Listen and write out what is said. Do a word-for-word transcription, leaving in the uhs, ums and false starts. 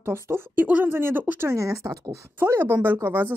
tostów i urządzenie do uszczelniania statków. Folia bąbelkowa.